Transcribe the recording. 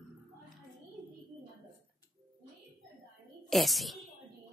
ऐसे।